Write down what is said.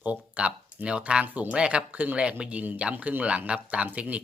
พบกับแนวทางสูงแรกครับ ครึ่งแรกไม่ยิงย้ำครึ่งหลังครับตามเทคนิค